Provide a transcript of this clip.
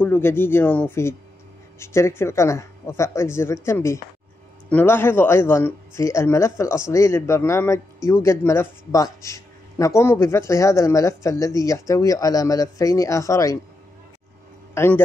كل جديد ومفيد. اشترك في القناة وفعل زر التنبيه. نلاحظ أيضا في الملف الأصلي للبرنامج يوجد ملف patch. نقوم بفتح هذا الملف الذي يحتوي على ملفين آخرين. عند.